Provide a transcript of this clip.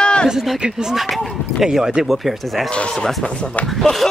This is not good, this is not good. Hey, yo, I did whoop Harrison's ass though, so that's what I'm talking about.